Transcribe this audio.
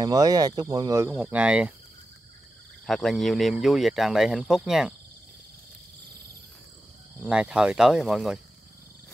Mới chúc mọi người có một ngày thật là nhiều niềm vui và tràn đầy hạnh phúc nha. Hôm nay thời tới rồi mọi người.